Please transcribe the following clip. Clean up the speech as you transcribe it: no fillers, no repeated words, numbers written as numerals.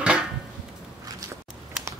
(no speech)